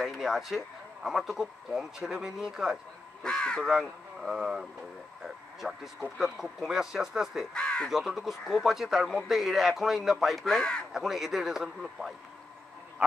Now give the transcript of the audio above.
লাইনে আছে। আমার তো খুব কম ছেলে মেয়ে নিয়ে কাজ, তো সুতরাং চাকরির স্কোপটা খুব কমে আসছে আস্তে আস্তে। তো যতটুকু স্কোপ আছে তার মধ্যে এরা এখনও in the pipeline, এখনও এদের রেজাল্টগুলো পাই।